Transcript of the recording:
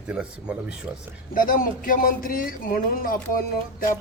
असं मला विश्वास आहे. दादा, मुख्यमंत्री म्हणून आपण त्या.